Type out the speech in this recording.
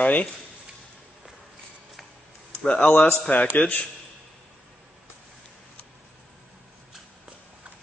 The LS package.